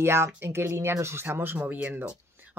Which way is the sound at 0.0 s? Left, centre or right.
Right.